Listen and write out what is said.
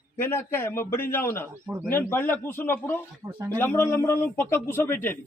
పెనక్క బడిని జావున నేను బళ్ళ కూర్చున్నప్పుడు లంబడం లంబడం పక్క కూర్చోబెట్టేది.